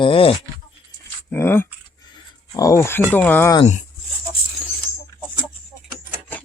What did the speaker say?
어? 아우, 한동안.